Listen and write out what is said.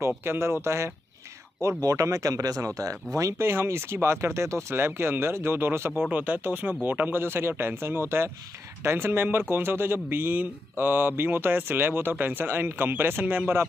Top के अंदर होता है और बॉटम में कंप्रेशन होता है। वहीं पे हम इसकी बात करते हैं तो स्लैब के अंदर जो दोनों सपोर्ट होता है तो उसमें बॉटम का जो सरिया टेंशन में होता है। टेंशन मेंबर कौन सा होता है, जब बीम होता है, स्लैब होता है, tension and compression member.